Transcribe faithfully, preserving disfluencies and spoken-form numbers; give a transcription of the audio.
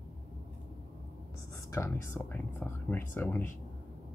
Das ist gar nicht so einfach. Ich möchte es ja auch nicht.